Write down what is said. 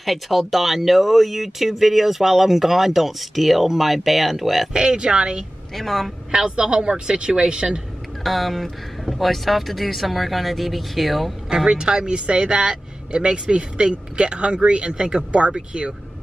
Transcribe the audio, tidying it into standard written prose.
I told Don, no YouTube videos while I'm gone. Don't steal my bandwidth. Hey, Johnny. Hey, Mom. How's the homework situation? Well, I still have to do some work on a DBQ. Every time you say that, it makes me get hungry and think of barbecue.